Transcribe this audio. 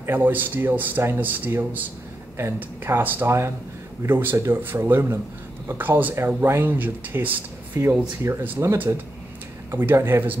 Alloy steel, stainless steels, and cast iron. We could also do it for aluminum. But because our range of test fields here is limited, we don't have as